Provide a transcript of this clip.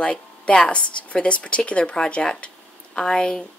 Like best for this particular project, I